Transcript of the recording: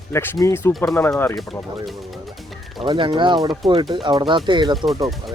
Lakshmi super എന്നാണ് അത് അറിയപ്പെടുന്നത്. അപ്പൊ ഞങ്ങൾ അവിടെ പോയിട്ട് അവിടുത്തെ ആ തേയിലത്തോട്ടം.